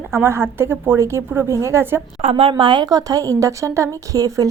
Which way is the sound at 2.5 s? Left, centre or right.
Right.